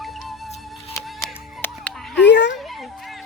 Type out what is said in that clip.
কি?